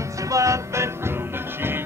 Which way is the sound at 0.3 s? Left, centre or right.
Right.